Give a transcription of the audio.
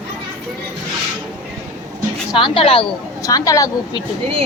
ಶಾಂತಳಾಗು, ಶಾಂತಳಾಗು ಉಪ್ಪಿಟ್ಟು.